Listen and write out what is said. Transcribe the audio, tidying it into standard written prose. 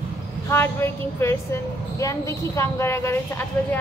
Hard working person, बिहानदेखि काम गरेर गरेर 8 बजे।